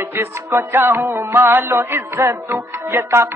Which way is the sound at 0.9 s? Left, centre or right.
Right.